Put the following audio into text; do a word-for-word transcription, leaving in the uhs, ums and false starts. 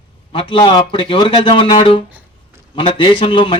అట్లా అప్పటికి ఎవరు కలుద్దామన్నాడు? మన దేశంలో.